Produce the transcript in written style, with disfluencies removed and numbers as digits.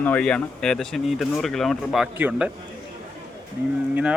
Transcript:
വഴിയാണ്. ഏകദേശം 200 കിലോമീറ്റർ ബാക്കിയുണ്ട്. ഇങ്ങനെ.